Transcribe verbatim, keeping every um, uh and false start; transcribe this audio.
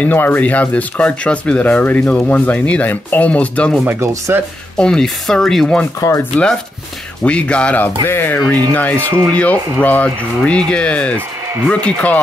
Know I already have this card. Trust me that I already know the ones I need. I am almost done with my gold set. Only thirty-one cards left. We got a very nice Julio Rodriguez rookie card.